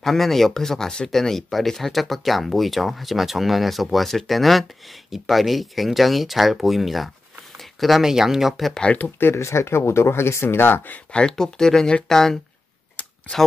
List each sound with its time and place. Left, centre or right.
0.0 s speech: centre
7.5 s a sound: centre
8.0 s speech: centre
8.9 s speech: left
9.2 s speech: left
11.1 s speech: left
11.3 s speech: centre
13.0 s a sound: left